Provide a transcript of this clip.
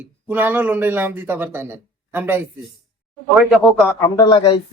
কোন আনো লন্ডন নাম দিতে পারতাম না। আমরা আইছি। ওই দেখো, আমরা লাগাইছি।